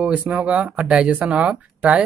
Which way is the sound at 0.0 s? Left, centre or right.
Centre.